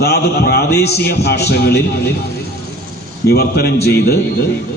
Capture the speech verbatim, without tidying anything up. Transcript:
അതാത് പ്രാദേശിക ഭാഷകളിൽ വിവർത്തനം ചെയ്ത്.